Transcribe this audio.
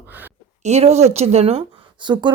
ఈరోజు వచ్చిందను.